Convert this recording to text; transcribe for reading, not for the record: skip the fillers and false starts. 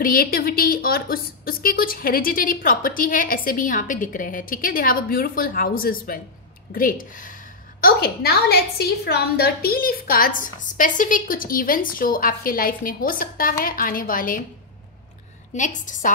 Creativity और उसके कुछ हेरिडिटरी प्रॉपर्टी है, ऐसे भी यहाँ पे दिख रहे हैं, ठीक है। They have a beautiful house as well. Great. Okay, now let's see from the tea leaf cards specific कुछ इवेंट्स जो आपके लाइफ में हो सकता है आने वाले नेक्स्ट।